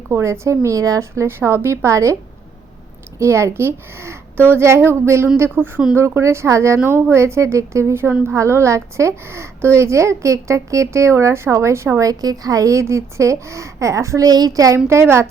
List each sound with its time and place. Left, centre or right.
0.1 s a woman's voice: right
1.4 s a woman's voice: right
3.2 s a woman's voice: right
12.0 s a woman's voice: right
14.3 s speech: right
14.8 s a woman's voice: right